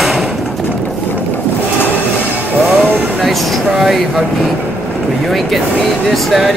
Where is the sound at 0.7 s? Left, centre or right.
Left.